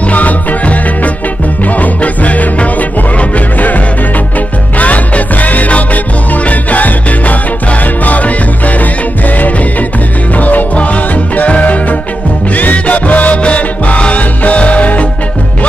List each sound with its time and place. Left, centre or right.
0.1 s music: left